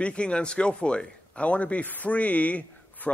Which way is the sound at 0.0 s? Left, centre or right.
Centre.